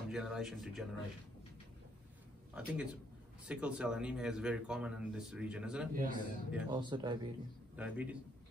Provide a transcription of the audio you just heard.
Generation to generation. I think it's sickle cell anemia is very common in this region, isn't it? Yes. Yeah. Also diabetes. Diabetes.